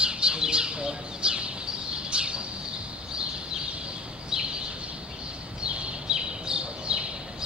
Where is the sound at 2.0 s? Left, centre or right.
Right.